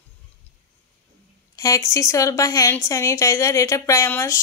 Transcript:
Hexisol বা hand sanitiser, এটা প্রায় আমার